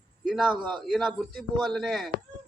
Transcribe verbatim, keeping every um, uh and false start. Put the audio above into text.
ఈయన ఈయన గుర్తింపు వల్లనే.